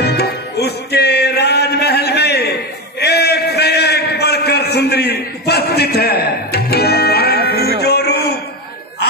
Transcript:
उसके राजमहल में एक से एक बढ़कर सुंदरी उपस्थित है, परंतु जो रूप।